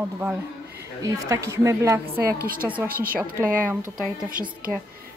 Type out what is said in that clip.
Odwal. I w takich meblach za jakiś czas właśnie się odklejają tutaj te wszystkie.